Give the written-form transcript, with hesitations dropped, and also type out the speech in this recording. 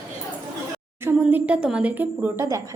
মনসা মন্দিরটা তোমাদেরকে পুরোটা দেখা।